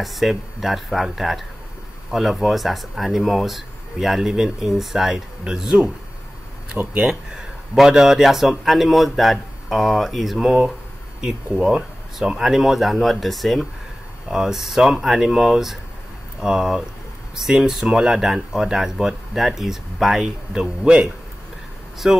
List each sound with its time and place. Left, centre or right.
0.0 s a man's voice: centre
7.0 s a man's voice: centre
11.5 s a man's voice: centre